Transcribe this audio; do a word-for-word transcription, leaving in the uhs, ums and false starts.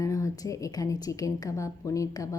হচ্ছে। এখানে চিকেন কাবাব, পনির কাবাব।